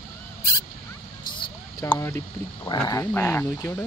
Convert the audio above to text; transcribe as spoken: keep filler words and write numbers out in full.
ചാടിപ്പിടി. മീൻ നോക്കിയോടെ.